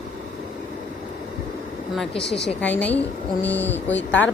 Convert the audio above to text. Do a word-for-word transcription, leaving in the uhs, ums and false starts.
ওনাকে সে শেখায় নাই, উনি ওই তার।